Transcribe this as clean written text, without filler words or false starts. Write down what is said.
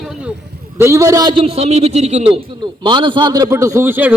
ദൈവരാജ്യം സമീപിച്ചിരിക്കുന്നു, മാനസാന്തരപ്പെട്ട് സുവിശേഷം.